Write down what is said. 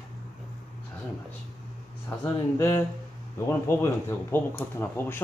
사선을 맞지. 사선인데 요거는 보브 형태고 보브 커트나 보브.